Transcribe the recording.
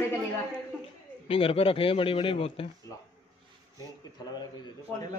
नहीं, घर पे रखे हैं, बड़े बड़े बहुत हैं।